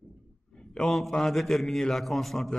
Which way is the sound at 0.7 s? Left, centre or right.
Centre.